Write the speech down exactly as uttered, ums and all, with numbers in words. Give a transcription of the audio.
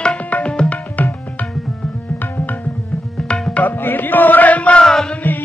پتی تورے مالنی۔